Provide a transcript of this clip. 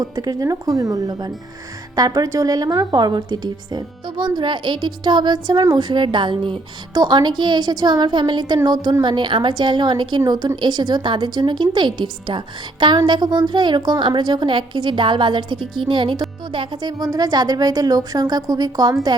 প্রত্যেকের জন্য খুবই মূল্যবান। তারপরে চলে এলাম আমার পরবর্তী টিপসে। তো বন্ধুরা, এই টিপসটা হবে হচ্ছে আমার মুসুরের ডাল নিয়ে। তো অনেকেই এসেছো আমার ফ্যামিলিতে নতুন, মানে আমার চ্যানেলে অনেকে নতুন এসেছো, তাদের জন্য কিন্তু এই টিপসটা। কারণ দেখো বন্ধুরা, এরকম আমরা যখন 1 কেজি ডাল বাজার থেকে কিনে আনি, তো দেখা যায় বন্ধুরা, যাদের বাড়িতে লোক সংখ্যা খুবই কম, তো